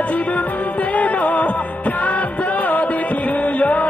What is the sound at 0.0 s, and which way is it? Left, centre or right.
Music, left.